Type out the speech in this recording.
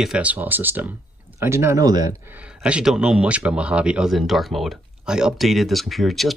APFS file system. I did not know that. I actually don't know much about Mojave other than dark mode. I updated this computer just